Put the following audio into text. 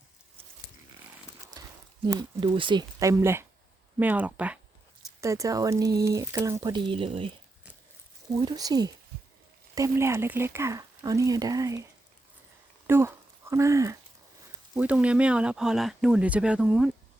นี่ดูสิ เต็มเลย ไม่เอาหรอกไป แต่จะเอาอันนี้กำลังพอดีเลย อุ้ยดูสิ เต็มเลยอะเล็กๆอะเอานี่ไงได้ ดูข้างหน้า อุ้ยตรงเนี้ยไม่เอาแล้วพอละนู่นเดี๋ยวจะไปเอาตรงนู้น